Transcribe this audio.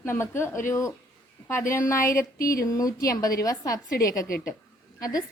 നമുക്ക് ഒരു 11,250 രൂപ സബ്സിഡിയൊക്കെ കിട്ടും. അത്.